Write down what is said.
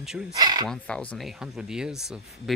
Centuries, 1,800 years of